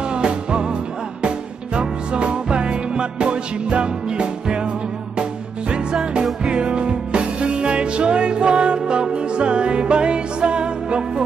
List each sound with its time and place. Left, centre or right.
0.1 s music: right
1.8 s music: right
6.4 s music: right